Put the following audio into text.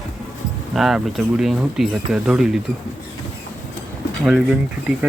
હા, બે ચબુડી અહીં હુતી છે, અત્યારે દોડી લીધું. ઓલી બેન છૂટી.